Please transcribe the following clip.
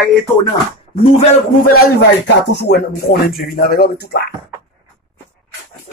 Etonan. Nouvèl arivaj katouch ou wè nou konnen misye vin avèk la, tout la.